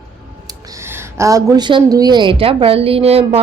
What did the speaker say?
গুলশান 2-এ এটা বার্লিনে।